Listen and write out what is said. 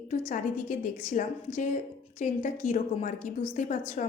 একটু চারিদিকে দেখছিলাম যে ট্রেনটা কীরকম আর কি, বুঝতেই পারছো।